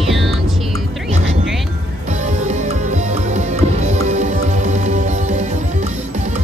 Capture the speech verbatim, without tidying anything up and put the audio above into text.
Down to three hundred.